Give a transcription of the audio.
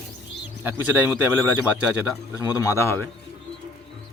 এক পিস এটা এই মুহূর্তে অ্যাভেলেবেল আছে, বাচ্চা আছে, এটা সম্ভবত মাদা হবে।